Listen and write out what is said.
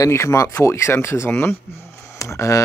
Then you can mark 40 centres on them.